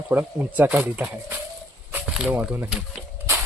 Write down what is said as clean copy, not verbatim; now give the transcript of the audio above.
થોડા ઊંચા કરી દીધા છે, એટલે વાંધો નહીં.